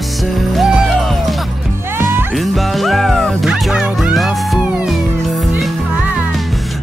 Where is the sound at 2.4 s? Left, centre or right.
Centre.